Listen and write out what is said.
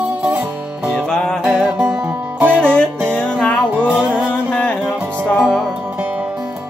If I hadn't quit it, then I wouldn't have to start.